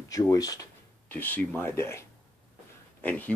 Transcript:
Rejoiced to see my day. And he